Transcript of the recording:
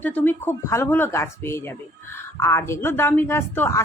তুমি খুব ভালো ভালো গাছ পেয়ে যাবে। আর যেগুলো দামি গাছ তো।